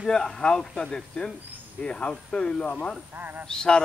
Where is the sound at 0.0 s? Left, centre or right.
Centre.